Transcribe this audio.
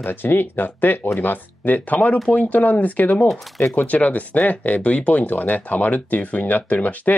形になっております。で、貯まるポイントなんですけども、こちらですね、V ポイントがね、貯まるっていう風になっておりまして、